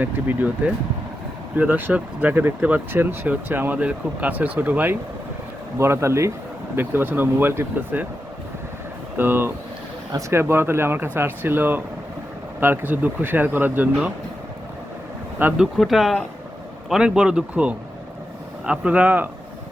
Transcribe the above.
একটি ভিডিওতে। প্রিয় দর্শক, যাকে দেখতে পাচ্ছেন সে হচ্ছে আমাদের খুব কাছের ছোট ভাই বরাত আলী। দেখতে পাচ্ছেন ও মোবাইল টিপতেছে। তো আজকে বরাত আলী আমার কাছে আসছিল তার কিছু দুঃখ শেয়ার করার জন্য। তার দুঃখটা অনেক বড় দুঃখ। আপনারা